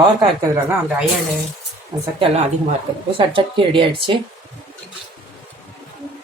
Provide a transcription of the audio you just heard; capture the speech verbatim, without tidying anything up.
டார்க்காக இருக்கிறதுல தான் அந்த அயனு அந்த சத்தெல்லாம் அதிகமாக இருக்குது. இப்போ சட்னி ரெடி ஆகிடுச்சு.